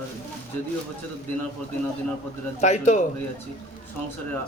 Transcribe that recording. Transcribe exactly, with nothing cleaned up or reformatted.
যদিও হচ্ছে তো দিনার পর দিনা, দিনার পর দিনা তাই তো। হয়ে যাচ্ছি সংসারে।